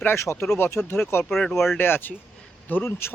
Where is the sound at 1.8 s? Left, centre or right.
Left.